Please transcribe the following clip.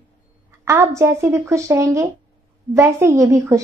आप जैसे भी खुश रहेंगे वैसे ये भी खुश।